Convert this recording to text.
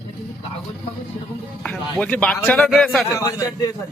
বলছি বাচ্চারা ড্রেস আছে। বাচ্চার ড্রেস আছে।